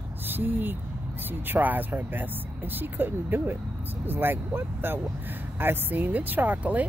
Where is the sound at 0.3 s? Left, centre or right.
Right.